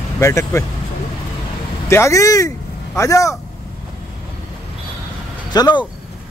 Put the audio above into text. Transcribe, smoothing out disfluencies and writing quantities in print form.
बैठक पे। त्यागी आजा, चलो।